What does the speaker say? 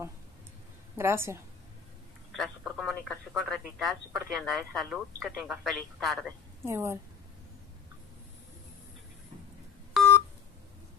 Gracias. Gracias por comunicarse con Red Vital, supertienda de salud. Que tenga feliz tarde. Igual.